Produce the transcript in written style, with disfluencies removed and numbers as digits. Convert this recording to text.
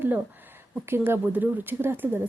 ముఖ్యంగా బుధుడు వృశ్చిక రాశిలో.